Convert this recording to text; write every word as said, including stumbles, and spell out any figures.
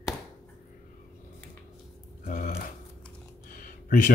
Uh, pretty sure.